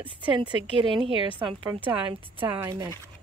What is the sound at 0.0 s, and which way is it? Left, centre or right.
Speech, centre.